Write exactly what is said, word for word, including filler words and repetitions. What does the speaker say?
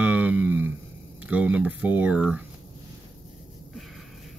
Um, goal number four.